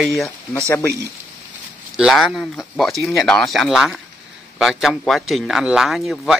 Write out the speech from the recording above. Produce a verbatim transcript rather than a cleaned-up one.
Nó sẽ bị lá, nó, bọ chét nhện đỏ nó sẽ ăn lá, và trong quá trình ăn lá như vậy.